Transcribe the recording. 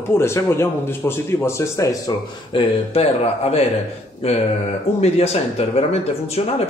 Oppure se vogliamo un dispositivo a se stesso per avere un media center veramente funzionale.